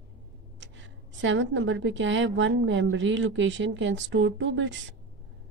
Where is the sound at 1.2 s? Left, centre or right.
Right.